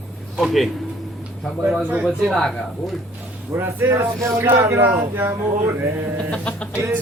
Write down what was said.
Ok. Facciamo la scopazzina. Buonasera, signor Carlo. Grande amore.